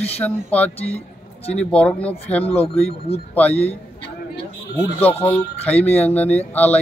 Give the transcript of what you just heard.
Opposition party chini borokno phemlogwi vote paiwi vote dokhol khaimaya wngnani.